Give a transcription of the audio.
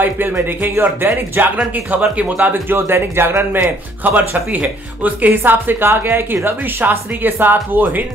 IPL में देखेंगे। और दैनिक जागरण की खबर के मुताबिक, जो दैनिक जागरण में खबर छपी है उसके हिसाब से कहा गया है कि रवि शास्त्री के साथ वो हिंद।